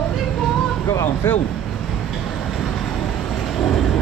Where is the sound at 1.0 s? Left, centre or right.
Left.